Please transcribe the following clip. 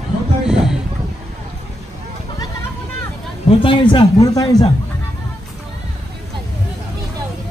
Bunot tayo isa. Bunot tayo isa. Bunot tayo isa.